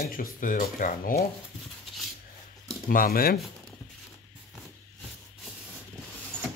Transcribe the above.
Styropianu mamy.